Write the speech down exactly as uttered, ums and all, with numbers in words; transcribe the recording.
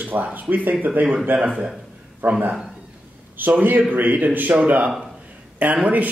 Class. We think that they would benefit from that. So he agreed and showed up. And when he